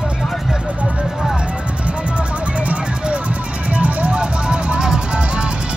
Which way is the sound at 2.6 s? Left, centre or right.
Right.